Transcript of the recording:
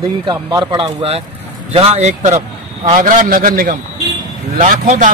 गंदगी का अंबार पड़ा हुआ है, जहां एक तरफ आगरा नगर निगम लाखों।